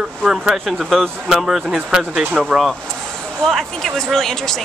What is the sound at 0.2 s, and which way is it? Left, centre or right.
Speech, centre.